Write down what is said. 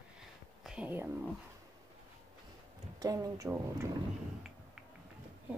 Okay, Gaming Jordan.